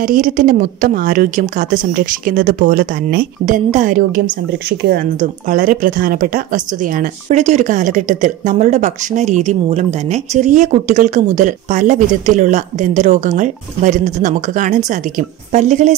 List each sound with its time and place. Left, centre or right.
0.0 s a woman's voice: right